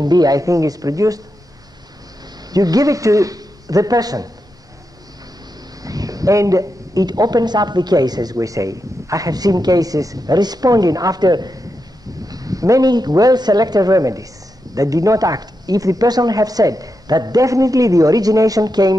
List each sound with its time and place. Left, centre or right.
0.0 s speech: right
2.5 s speech: right
5.8 s speech: right